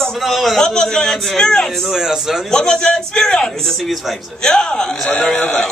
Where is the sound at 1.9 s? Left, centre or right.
Centre.